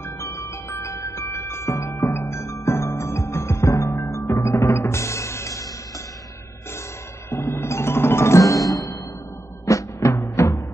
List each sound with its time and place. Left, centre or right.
0.2 s music: left
7.2 s music: left